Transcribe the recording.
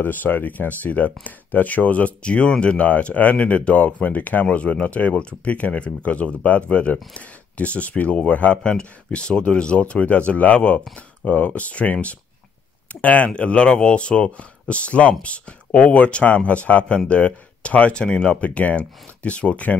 Other side, you can see that that shows us during the night and in the dark when the cameras were not able to pick anything because of the bad weather. This spillover happened. We saw the result of it as a lava streams and a lot of also slumps over time has happened there, tightening up again. This volcano.